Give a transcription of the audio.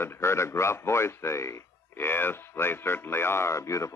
Heard a gruff voice say, "Yes, they certainly are beautiful."